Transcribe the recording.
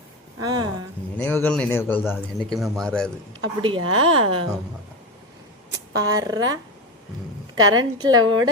ஆ. நினைவுகள் நினைவுகள் தான், அது என்றைக்குமே மாறாது. அப்படியா? ஆமாம். பாரா, கரண்ட்லவோட.